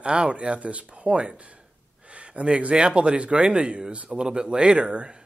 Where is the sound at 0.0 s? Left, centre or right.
Right.